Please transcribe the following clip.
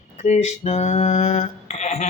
Krishna.